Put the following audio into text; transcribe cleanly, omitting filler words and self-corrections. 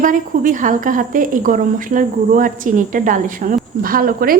এবারে খুবই হালকা হাতে এই গরম মশলার গুঁড়ো আর চিনিটা ডালের সঙ্গে ভালো করে।